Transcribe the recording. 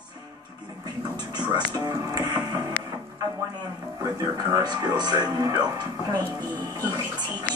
To getting people to trust you. I want in. With your current skill set, you don't. Maybe you could teach.